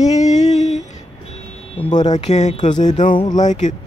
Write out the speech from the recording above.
But I can't because they don't like it.